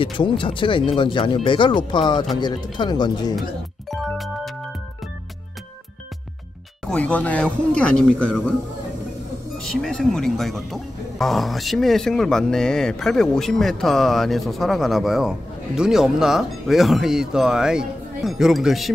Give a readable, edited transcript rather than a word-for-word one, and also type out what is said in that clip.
종 자체가 있는 건지 아니면 메갈로파 단계를 뜻하는 건지. 그리고 이거는 홍게 아닙니까 여러분? 심해 생물인가 이것도? 아, 심해 생물 맞네. 850m 안에서 살아가나봐요. 눈이 없나? Where is the eye? 여러분들.